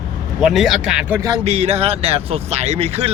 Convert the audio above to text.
วันนี้อากาศค่อนข้างดีนะฮะ แดดสดใสมีคลื่น